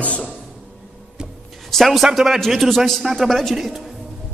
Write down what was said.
Isso. Se ela não sabe trabalhar direito, Deus vai ensinar a trabalhar direito.